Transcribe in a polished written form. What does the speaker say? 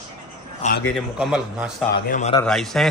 आगे जो मुकम्मल नाश्ता आ गया हमारा, राइस है।